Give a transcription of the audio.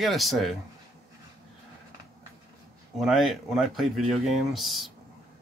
Gotta say, when I played video games,